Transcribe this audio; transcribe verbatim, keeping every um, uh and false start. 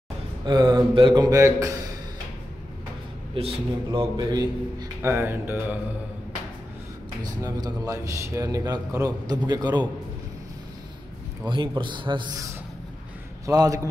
Welcome back, it's new vlog baby. And जिसने अभी तक लाइव शेयर नहीं करा, करो, दब के करो। वही प्रोसेस। आज।